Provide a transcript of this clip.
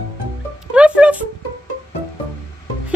Ruff, ruff.